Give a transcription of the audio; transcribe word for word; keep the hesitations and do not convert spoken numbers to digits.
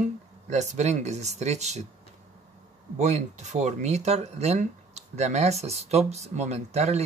The spring is stretched zero point four meter, then the mass stops momentarily.